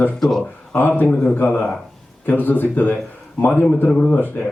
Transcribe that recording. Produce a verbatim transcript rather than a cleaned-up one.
ಅಷ್ಟು ಆರು ತಿಂಗಳ ಕಾಲ ಕೆಲಸ ಸಿಗ್ತದೆ. ಮಾಧ್ಯಮ ಮಿತ್ರಗಳಿಗೂ ಅಷ್ಟೇ.